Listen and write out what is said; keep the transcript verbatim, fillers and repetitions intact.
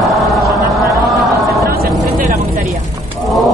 Concentrados enfrente de la comisaría.